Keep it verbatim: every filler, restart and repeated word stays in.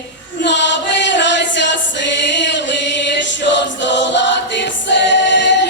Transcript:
Набирайся сили, щоб здолати все.